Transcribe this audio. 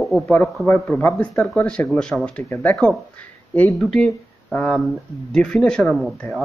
ও পরোক্ষভাবে প্রভাব বিস্তার করে সেগুলো সমষ্টিকে। দেখো, এই দুটি ডেফিনেশনের মধ্যে।